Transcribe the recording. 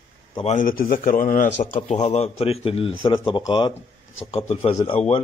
طبعا إذا بتتذكروا أنا سقطت هذا بطريقة الثلاث طبقات، سقطت الفاز الأول.